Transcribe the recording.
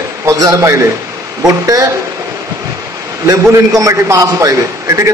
1000 ପାଇଲେ। ଗୋଟେ ଲେବୁଲ ଇନକମ୍ ଏଠି 500 ପାଇବେ। ଏଠି।